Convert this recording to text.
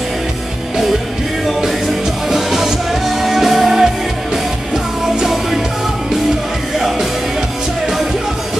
無人與我理性再怕死，拋作對金淚，誰又。